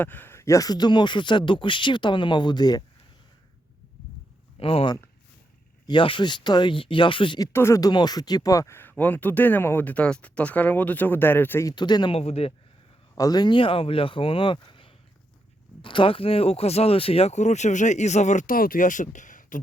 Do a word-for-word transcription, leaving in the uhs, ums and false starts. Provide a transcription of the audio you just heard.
Я щось думав, що це до кущів там нема води. От. Я щось та я щось і теж думав, що типа вон туди нема води, та, та скажімо, до цього деревця, і туди нема води. Але ні, а бляха, воно так не оказалося. Я, коротше, вже і завертав, то я ще. То.